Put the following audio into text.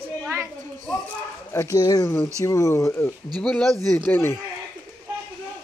Ake chibu, jibu la zi tene.